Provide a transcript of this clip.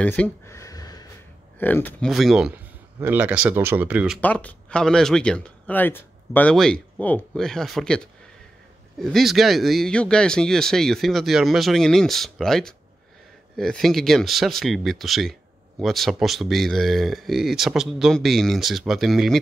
Anything. And moving on. And like I said also in the previous part, have a nice weekend, right? By the way, oh, I forget. These guys, you guys in USA, you think that you are measuring in inch, right? Think again, search a little bit to see what's supposed to be the... It's supposed to don't be in inches, but in millimeters.